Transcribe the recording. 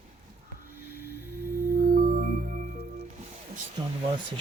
120.